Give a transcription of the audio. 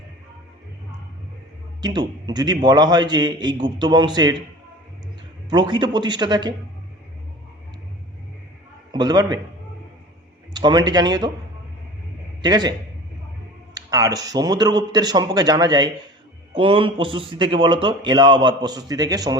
কিন্তু যদি বলা হয় যে এই গুপ্ত বংশের প্রকৃত প্রতিষ্ঠাতাকে, বলতে পারবে? কমেন্টে জানিও তো, ঠিক আছে? আর সমুদ্রগুপ্তের সম্পর্কে জানা যায় কোন প্রশস্তি থেকে বলো তো? এলাহাবাদ প্রশস্তি থেকে।